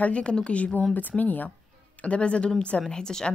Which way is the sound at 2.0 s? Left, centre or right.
Left.